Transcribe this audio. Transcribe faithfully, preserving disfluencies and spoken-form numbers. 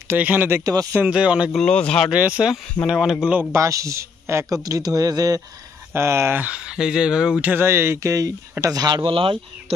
তো এখানে দেখতে পাচ্ছেন যে অনেকগুলো ঝাড় রয়েছে, মানে অনেকগুলো বাঁশ একত্রিত হয়ে যে এই যে এইভাবে উঠে যায়, এইকেই একটা ঝাড় বলা হয়। তো।